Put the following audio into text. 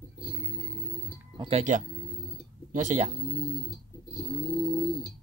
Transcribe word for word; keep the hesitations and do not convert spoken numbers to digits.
Ok chưa? Nó sẽ vào.